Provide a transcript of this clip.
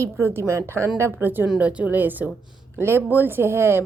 প্রতিমা, ঠান্ডা প্রচণ্ড, চলে এসো। লেপ বলছে হ্যাঁ।